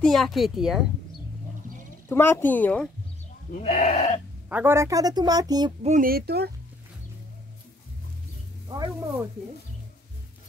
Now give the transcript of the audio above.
Tinha aqui, tia. Tomatinho, ó. Agora cada tomatinho bonito. Olha o monte.